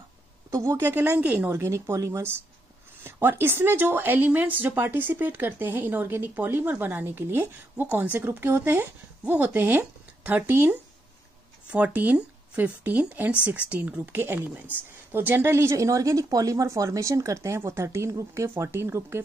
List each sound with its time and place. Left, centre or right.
0.5 s speech: right; by 1.5 s centre
1.5 s speech: right
3.0 s speech: right